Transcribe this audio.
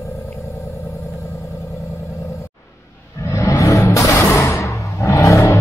(no speech)